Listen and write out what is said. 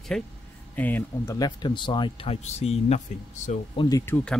Okay, and on the left hand side, type C, nothing. So only two